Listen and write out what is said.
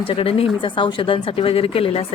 त्यांच्याकडे नेहमीच असं औषधांसाठी वगैरे केलेलं असायचं.